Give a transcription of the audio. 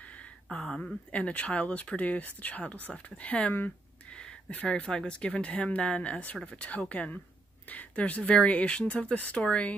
And a child was produced. The child was left with him. The fairy flag was given to him then as sort of a token. There's variations of this story.